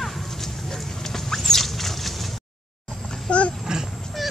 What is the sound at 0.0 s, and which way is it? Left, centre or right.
Dog, centre.